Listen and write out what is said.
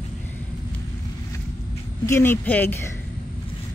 Guinea pig.